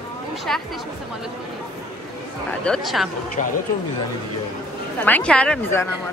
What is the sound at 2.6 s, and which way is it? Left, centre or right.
Speech, centre.